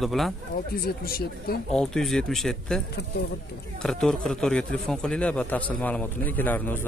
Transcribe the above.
Bilan 677 677 44 44. 44 44 ga telefon qilinglar, batafsil ma'lumotini egalarini o'zlari.